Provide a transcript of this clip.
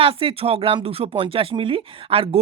আসে 6 গ্রাম 250 মিলি। আর।